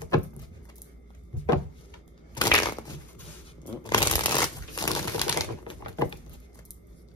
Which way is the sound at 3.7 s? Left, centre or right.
Centre.